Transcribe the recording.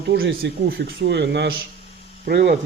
Потужність, яку фіксує наш прилад.